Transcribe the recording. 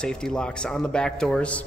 Safety locks on the back doors.